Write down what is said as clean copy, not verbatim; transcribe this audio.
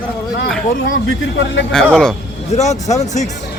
গরু আমাকে বিক্রি করে। হ্যাঁ, বলো। 076।